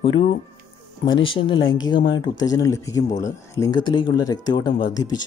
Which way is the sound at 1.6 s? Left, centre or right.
Left.